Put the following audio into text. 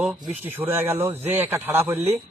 বৃষ্টি শুরু হয়ে গেল, যে একটা ঠাড়া পড়লি।